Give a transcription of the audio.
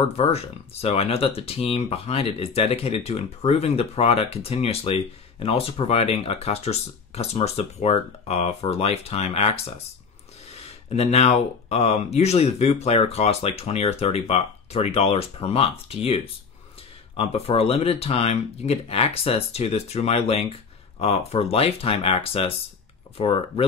Version. So I know that the team behind it is dedicated to improving the product continuously and also providing a customer support for lifetime access. And then now, usually the VooPlayer costs like $20 or $30 per month to use. But for a limited time, you can get access to this through my link for lifetime access for